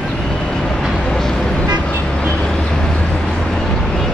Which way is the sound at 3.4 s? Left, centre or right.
Centre.